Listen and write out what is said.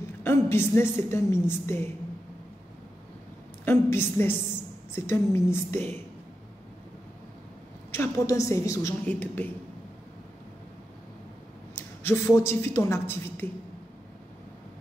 Un business, c'est un ministère. Un business, c'est un ministère. Tu apportes un service aux gens et ils te payent. Je fortifie ton activité.